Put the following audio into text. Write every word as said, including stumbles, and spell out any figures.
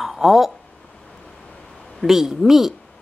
李密。